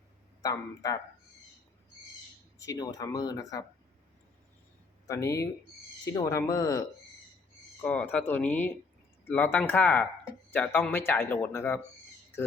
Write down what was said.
ต่ำตัด ชิโน timer นะครับ ตอนนี้ชิโน timer ก็ถ้าตัวนี้เราตั้งค่าจะต้องไม่จ่ายโหลดนะครับ